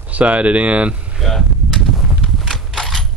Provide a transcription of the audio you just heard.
Sight it in. Okay.